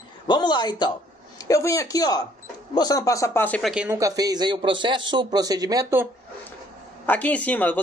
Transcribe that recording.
Vamos lá então. Eu venho aqui, ó, mostrando passo a passo aí para quem nunca fez aí o processo, o procedimento. Aqui em cima.